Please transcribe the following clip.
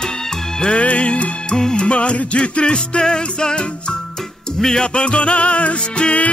Em um mar de tristezas me abandonaste.